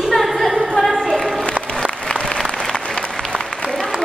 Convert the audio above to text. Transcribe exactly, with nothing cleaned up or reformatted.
島津虎。背番号。